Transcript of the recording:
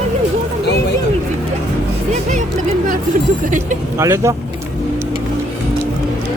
હાલે તો.